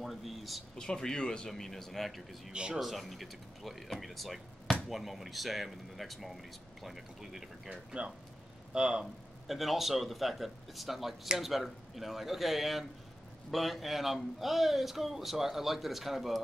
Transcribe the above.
One of these. It was fun for you as, I mean, as an actor, because you all of a sudden you get to play. I mean, it's like one moment he's Sam, and then the next moment he's playing a completely different character. No. And then also the fact that it's not like Sam's better, you know, like, okay, and blank, and I'm, hey, let's go. So I like that it's kind of a